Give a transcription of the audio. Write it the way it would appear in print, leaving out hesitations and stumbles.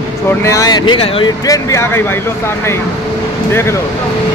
छोड़ने आए हैं, ठीक है। और ये ट्रेन भी आ गई भाई, लो सामने ही देख लो।